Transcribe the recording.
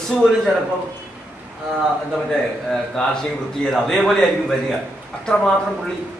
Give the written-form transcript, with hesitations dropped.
പോലും ചിലപ്പം എന്താ മറ്റേ കാർഷിക വൃത്തി ചെയ്ത് അതേപോലെ ആയിരിക്കും വരിക. അത്രമാത്രം പുള്ളി.